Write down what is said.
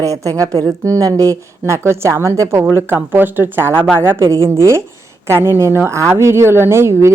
విపరీతంగా పెరుగుతుందండి. నాకు చామంతి పువ్వులు కంపోస్టు చాలా బాగా పెరిగింది. కానీ నేను ఆ వీడియోలోనే ఈ వీడియో.